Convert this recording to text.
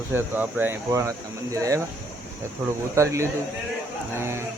છે. તો આપણે અહીં ભોળાનાથના મંદિરે આવ્યા, થોડુંક ઉતારી લીધું અને.